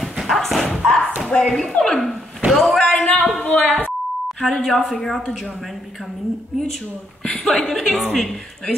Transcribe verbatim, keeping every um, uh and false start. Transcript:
I, I swear, you wanna go right now, boy. How did y'all figure out the drama and become mutual? Why can I speak? Um, Let me.